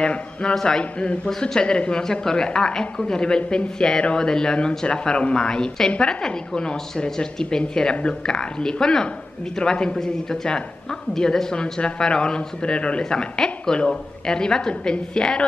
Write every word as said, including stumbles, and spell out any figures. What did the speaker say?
Non lo so, può succedere che uno si accorga, ah, ecco che arriva il pensiero del non ce la farò mai. Cioè, imparate a riconoscere certi pensieri, a bloccarli. Quando vi trovate in queste situazioni, oddio, adesso non ce la farò, non supererò l'esame, eccolo, è arrivato il pensiero.